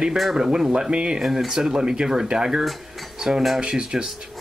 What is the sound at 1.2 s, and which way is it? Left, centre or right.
Speech, centre.